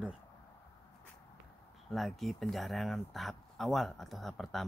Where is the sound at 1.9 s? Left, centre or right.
Centre.